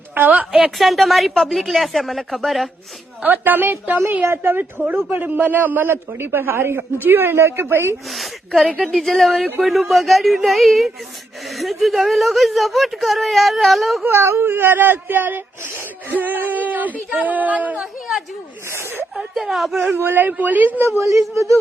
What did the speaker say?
હવે એક્શન તો મારી પબ્લિક લેશે, મને ખબર હે. હવે તમે યાર, તમે થોડું પણ મને થોડી પણ સારી સમજી હોય ને કે ભાઈ, ખરેખર ડીજે લવરે કોઈનું બગાડ્યું નહીં, તો તમે લોકો સપોર્ટ કરો યાર. આ લોકો આવું કરે અત્યારે. અત્યારે આપણે બોલાય પોલીસ ને પોલીસ બધું.